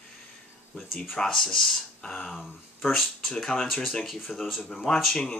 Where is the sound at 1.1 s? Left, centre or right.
Centre.